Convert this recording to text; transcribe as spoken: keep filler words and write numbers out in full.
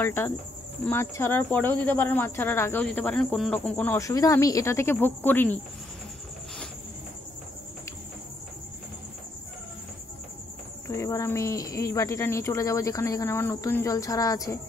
জলটা মাছ ছাড়ার পরেও দিতে পারেন, মাছ ছাড়ার আগেও দিতে পারেন, কোনো রকম কোনো অসুবিধা আমি এটা থেকে ভোগ করিনি। তো এবার আমি এই বাটিটা নিয়ে চলে যাব যেখানে যেখানে আমার নতুন জল ছাড়া আছে।